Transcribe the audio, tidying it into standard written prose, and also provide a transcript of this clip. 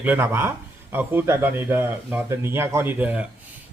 ကျၢၤနၤဘၣ်. အဃိသတးဒီးန့ၣ်ဒီး တနံၤညါခီန့ၣ်ဒီး